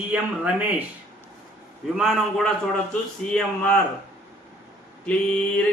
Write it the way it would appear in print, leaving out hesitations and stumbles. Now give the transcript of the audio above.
CM Ramesh విమానం కూడా చూడొచ్చు. CMR clear.